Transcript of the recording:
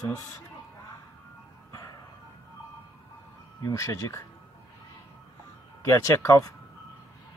Yumuşacık. Gerçek kav.